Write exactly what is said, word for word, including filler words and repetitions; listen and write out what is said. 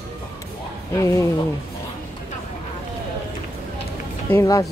Em, em Las